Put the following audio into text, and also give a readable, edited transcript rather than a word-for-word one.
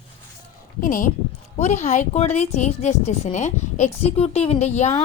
ഇനി ഒരു ഹൈക്കോടതി ചീഫ് ജസ്റ്റിസിന് എക്സിക്യൂട്ടീവിന്റെ